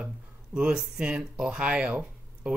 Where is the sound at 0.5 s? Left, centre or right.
Centre.